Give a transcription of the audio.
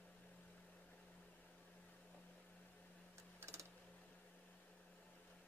(no speech)